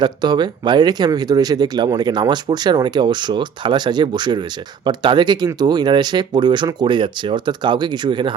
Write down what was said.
রাখতে হবে। বাইরে রেখে আমি ভিতরে এসে দেখলাম অনেকে নামাজ পড়ছে আর অনেকে অবশ্য থালা সাজিয়ে বসে রয়েছে, বাট তাদেরকে কিন্তু ইনারা এসে পরিবেশন করে যাচ্ছে, অর্থাৎ কাউকে কিছু এখানে।